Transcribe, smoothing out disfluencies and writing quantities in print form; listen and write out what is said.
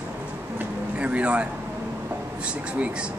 Every night, 6 weeks.